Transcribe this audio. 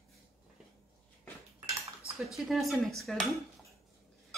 इसको अच्छी तरह से मिक्स कर दें।